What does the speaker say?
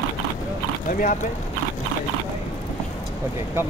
Ma'am यहाँ पे। Okay, come.